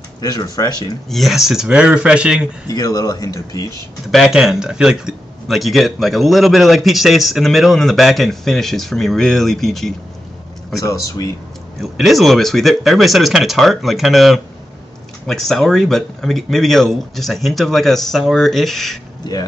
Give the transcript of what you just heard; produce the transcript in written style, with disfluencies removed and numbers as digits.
It is refreshing. Yes, it's very refreshing. You get a little hint of peach. The back end, I feel like you get like a little bit of like peach taste in the middle, and then the back end finishes for me really peachy. It's a little sweet. It is a little bit sweet. Everybody said it was kind of tart, like kind of like soury, but I mean maybe get just a hint of like a sour-ish. Yeah.